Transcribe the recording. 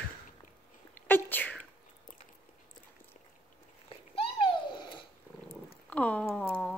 Achoo. Oh.